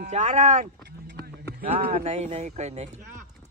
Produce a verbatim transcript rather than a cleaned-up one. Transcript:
ચાર રન. હા, નહીં નહીં, કઈ નહીં.